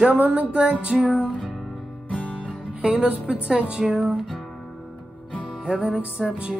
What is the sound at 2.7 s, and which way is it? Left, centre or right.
Music, right.